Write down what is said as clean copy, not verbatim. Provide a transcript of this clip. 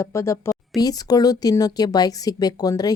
ದಪ್ಪ ದಪ್ಪ ಪೀಸ್ಗಳು ತಿನ್ನೋಕೆ ಬಾಯಿಗೆ ಸಿಗಬೇಕು ಅಂದರೆ.